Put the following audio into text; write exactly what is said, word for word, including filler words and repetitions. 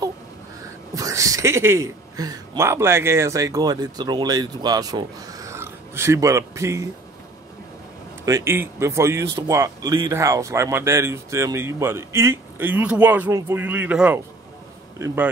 Shit. My black ass ain't going into the ladies' washroom. She better pee and eat before you used to walk, leave the house. Like my daddy used to tell me, you better eat and use the washroom before you leave the house. Anybody?